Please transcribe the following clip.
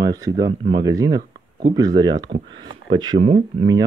Всегда в магазинах купишь зарядку. Почему меня